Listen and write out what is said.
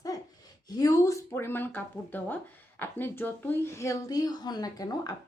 হ্যাঁ, হিউজ পরিমাণ কাপড় দেওয়া। আপনি যতই হেলদি হন না কেন।